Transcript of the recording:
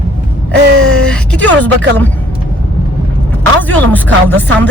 Gidiyoruz bakalım. Az yolumuz kaldı.